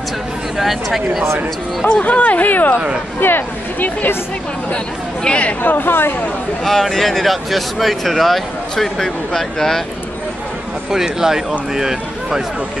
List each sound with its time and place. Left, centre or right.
0.6 s speech: centre
1.9 s speech: left
3.2 s speech: left
5.2 s speech: left
5.6 s speech: left
6.6 s speech: centre
10.9 s speech: centre